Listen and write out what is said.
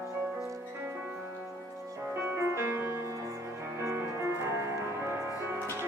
(no speech)